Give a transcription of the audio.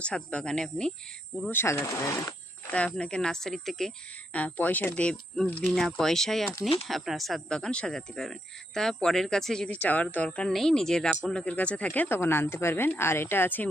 ছাদ বাগানে আপনি পুরো সাজাতে পারবেন। তা আপনাকে নার্সারি থেকে পয়সা দিয়ে বিনা পয়সায় আপনি আপনার ছাদ বাগান সাজাতে পারবেন। তা পরের কাছে যদি চাওয়ার দরকার নেই, নিজের আপন লোকের কাছে থাকে তখন আনতে পারবেন। আর এটা আছে।